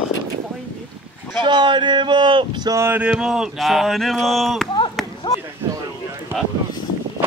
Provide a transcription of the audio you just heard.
Sign him up, sign him up, sign him up. Huh?